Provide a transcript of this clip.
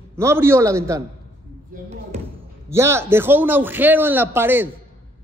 No abrió la ventana. Ya dejó un agujero en la pared.